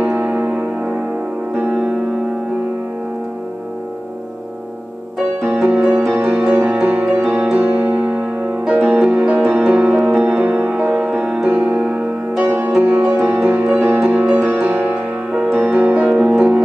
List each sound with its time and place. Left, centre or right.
0.0 s music: right
5.4 s music: centre
7.1 s music: right; by 12.4 s centre
12.4 s music: right